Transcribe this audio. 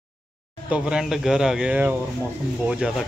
तो फ्रेंड घर आ गया है और मौसम बहुत ज़्यादा।